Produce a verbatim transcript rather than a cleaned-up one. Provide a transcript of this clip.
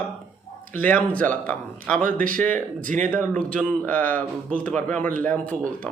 Lamp জ্বালাতাম। আমাদের দেশে ঝিনাইদহের লোকজন বলতে পারবে, আমরা ল্যাম্পও বলতাম।